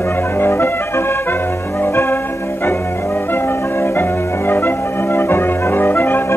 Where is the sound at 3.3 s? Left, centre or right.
Left.